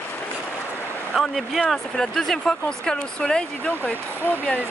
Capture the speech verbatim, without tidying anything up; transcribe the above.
Ah, on est bien, ça fait la deuxième fois qu'on se cale au soleil, dis donc, on est trop bien les